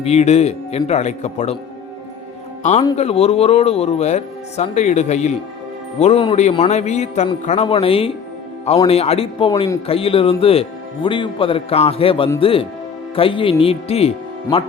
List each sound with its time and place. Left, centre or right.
0.0 s speech: centre
2.6 s a man's voice: left